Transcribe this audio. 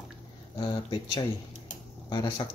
pechay para sakto.